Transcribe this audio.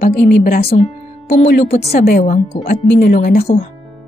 Ay may brasong pumulupot sa bewang ko at binulungan ako.